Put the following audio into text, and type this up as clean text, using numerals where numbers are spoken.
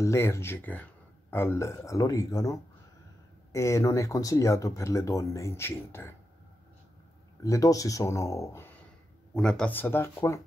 Allergiche all'origano e non è consigliato per le donne incinte. Le dosi sono una tazza d'acqua.